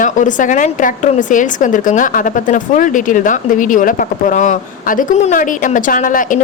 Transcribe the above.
ஒரு second hand tractor ஒன்று சேல்ஸ்க்கு வந்திருக்குங்க. அதை பற்றின ஃபுல் டீட்டெயில் தான் இந்த வீடியோவில் பார்க்க போகிறோம். அதுக்கு முன்னாடி நம்ம சேனலை இன்னும்